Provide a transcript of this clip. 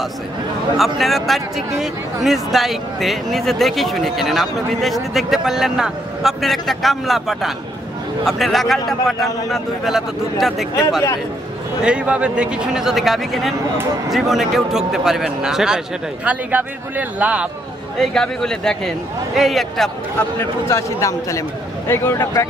আছে। আপনারা তার থেকে নিজ দায়িত্বে নিজে দেখে শুনে কেনেন। আপনি বিদেশ থেকে দেখতে পারলেন না, আপনার একটা কামলা পাঠান, আপনার রাখালটা পাঠান, ওনা দুই বেলা তো দুধটা দেখতে পারবে। এইভাবে দেখে শুনে যদি গাভী কেনেন জীবনে কেউ ঠকতে পারবেন না। সেটাই। খালি গাভীর গুলো লাভ, এই গাভীগুলো দেখেন, এই একটা আপনার 85 দাম চালেন, এই গরুটা।